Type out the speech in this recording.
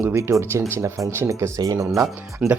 உங்கள் வீட்டு ஒரு சின்ன சின்ன ஃபங்க்ஷனுக்கு செய்யணும்னா அந்த